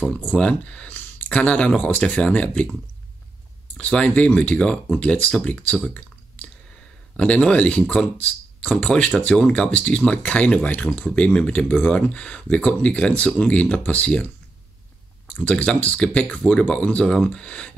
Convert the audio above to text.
Von Juan Kanada noch aus der Ferne erblicken. Es war ein wehmütiger und letzter Blick zurück. An der neuerlichen Kontrollstation gab es diesmal keine weiteren Probleme mit den Behörden und wir konnten die Grenze ungehindert passieren. Unser gesamtes Gepäck wurde bei unserem